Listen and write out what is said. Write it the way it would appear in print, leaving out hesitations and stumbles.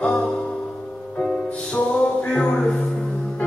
So beautiful.